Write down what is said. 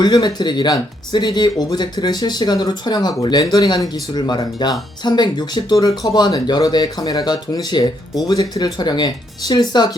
Volumetric이란 3D object를 실시간으로 촬영하고 렌더링하는 기술을 말합니다. 360도를 커버하는 여러 대의 카메라가 동시에 object를 촬영해 실사.